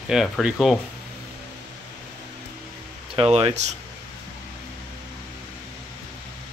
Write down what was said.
Yeah, pretty cool. Tail lights.